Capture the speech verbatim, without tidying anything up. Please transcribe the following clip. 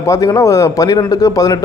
பார்த்தீங்கன்னா பன்னிரெண்டுக்கு பதினெட்டு.